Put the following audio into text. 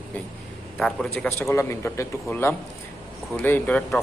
নেই। তারপরে যে কাজটা করলাম, ইনডোরটা একটু খুললাম, খুলে ইনডোরের টপ।